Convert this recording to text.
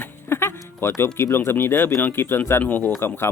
ขอจบคลิปลงส่ำนี้เด้อพี่น้อง คลิปสั้นๆ โฮๆ คำๆ